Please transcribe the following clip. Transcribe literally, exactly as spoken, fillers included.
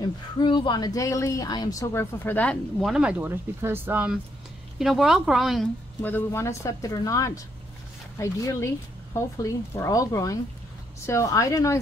Improve on a daily. I am so grateful for that. One of my daughters, because, um, you know, we're all growing, whether we want to accept it or not. Ideally, hopefully, we're all growing. So I don't know.